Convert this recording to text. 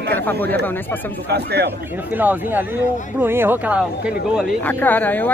Que era favorável, nós passamos do Castelo. E no finalzinho ali o Bruninho errou aquele gol ali. Ah, cara, eu